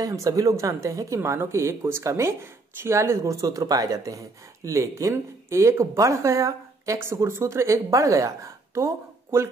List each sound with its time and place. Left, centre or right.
0.0 s speech: right